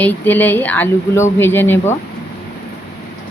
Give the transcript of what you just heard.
এই তেলেই আলুগুলোও ভেজে নেব।